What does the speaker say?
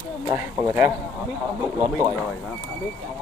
Đây, mọi người thấy không? Cụ lớn tuổi.